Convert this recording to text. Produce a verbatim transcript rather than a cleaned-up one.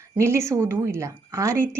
ನಿಲ್ಲಿಸುವುದೂ ಇಲ್ಲ. ಆ ರೀತಿ.